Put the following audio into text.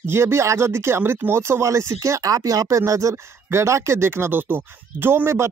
ये भी आज़ादी के अमृत महोत्सव वाले सिक्के हैं। आप यहाँ पे नज़र गड़ा के देखना दोस्तों, जो मैं।